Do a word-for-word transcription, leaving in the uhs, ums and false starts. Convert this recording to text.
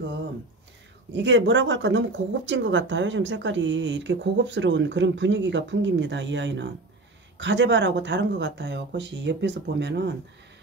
지금 이게 뭐라고 할까, 너무 고급진 것 같아요. 지금 색깔이 이렇게 고급스러운 그런 분위기가 풍깁니다. 이 아이는 가재발하고 다른 것 같아요. 꽃이 옆에서 보면은.